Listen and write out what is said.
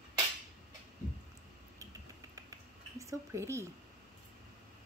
He's so pretty.